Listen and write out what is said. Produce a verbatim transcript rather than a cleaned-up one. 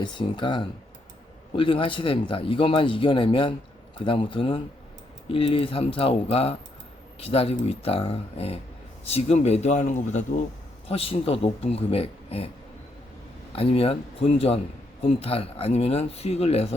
있으니까 홀딩 하셔야 됩니다. 이것만 이겨내면 그 다음부터는 일, 이, 삼, 사, 오가 기다리고 있다. 예. 지금 매도하는 것보다도 훨씬 더 높은 금액, 예. 아니면 본전, 본탈, 아니면은 수익을 내서.